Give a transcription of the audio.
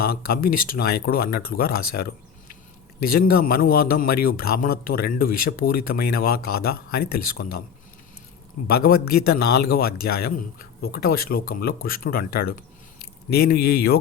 Communist నాయకుడు అన్నట్లుగా రాశారు. నిజంగా మనువాదం మరియు బ్రాహ్మణత్వం రెండు విషపూరితమైనవా కాదా అని తెలుసుకుందాం. భగవద్గీత 4వ అధ్యాయం 1వ శ్లోకంలో కృష్ణుడు అంటాడు, నేను ఈ యోగ